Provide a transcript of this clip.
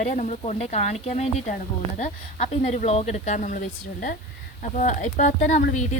നമ്മൾ കൊണ്ടുപോയി കാണിക്കാൻ വേണ്ടിയിട്ടാണ് പോകുന്നത്. അപ്പോൾ ഇന്നൊരു വ്ളോഗ് എടുക്കാൻ നമ്മൾ വെച്ചിട്ടുണ്ട്. അപ്പോൾ ഇപ്പോൾ തന്നെ നമ്മൾ വീട്ടിൽ.